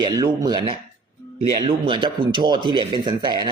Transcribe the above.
ยญรูปเหมือนนะ เหรียญรูปเหมือนเจ้าคุณโชติที่เหรียญเป็นแสนๆนะ